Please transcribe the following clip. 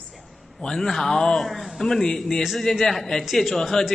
很好。那么你也是现在借着喝这。